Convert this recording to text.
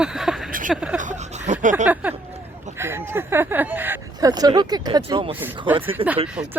야, 저렇게까지. 트라우마 생길 것 같은데 덜컹.